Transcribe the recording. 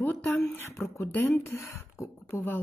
Рота, Прокудент, купувала.